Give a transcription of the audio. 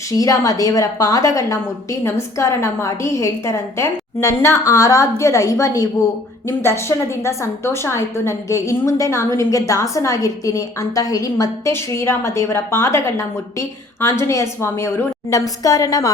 ಶ್ರೀರಾಮ ದೇವರ ಪಾದಗಳನ್ನ ಮುಟ್ಟಿ ನಮಸ್ಕಾರನ ಮಾಡಿ ಹೇಳ್ತಾರಂತೆ, ನನ್ನ ಆರಾಧ್ಯ ದೈವ ನೀವು, ನಿಮ್ಮ ದರ್ಶನದಿಂದ ಸಂತೋಷ ಆಯಿತು ನನಗೆ, ಇನ್ಮುಂದೆ ನಾನು ನಿಮಗೆ ದಾಸನಾಗಿರ್ತೀನಿ ಅಂತ ಹೇಳಿ ಮತ್ತೆ ಶ್ರೀರಾಮ ದೇವರ ಪಾದಗಳನ್ನ ಮುಟ್ಟಿ ಆಂಜನೇಯ ಸ್ವಾಮಿಯವರು ನಮಸ್ಕಾರನ.